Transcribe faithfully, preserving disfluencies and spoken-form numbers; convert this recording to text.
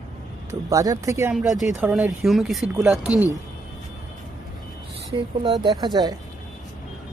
তো বাজার থেকে আমরা যে ধরনের হিউমিক অ্যাসিডগুলো কিনি, সেগুলো দেখা যায়।